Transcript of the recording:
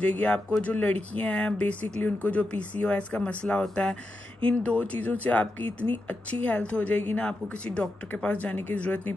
जाएगी। आपको जो लड़कियां हैं बेसिकली उनको जो PCOS का मसला होता है, इन दो चीज़ों से आपकी इतनी अच्छी हेल्थ हो जाएगी ना, आपको किसी डॉक्टर के पास जाने की ज़रूरत नहीं।